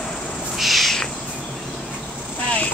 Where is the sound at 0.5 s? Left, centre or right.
Centre.